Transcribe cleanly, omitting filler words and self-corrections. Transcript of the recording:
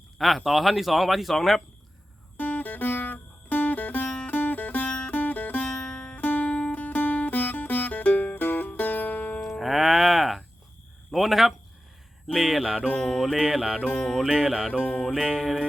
ต่อท่อนที่สองวรรคที่สองนะครับ โน้ตนะครับ เลลาโดเลลาโดเลลาโดเลเล